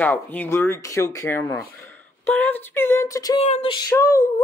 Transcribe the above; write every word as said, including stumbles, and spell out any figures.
Out. He literally killed camera. But I have to be the entertainer on the show.